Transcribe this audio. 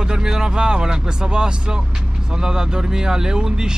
Ho dormito una favola in questo posto, sono andato a dormire alle 11.